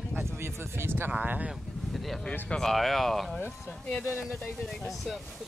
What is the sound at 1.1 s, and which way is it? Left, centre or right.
Speech, right.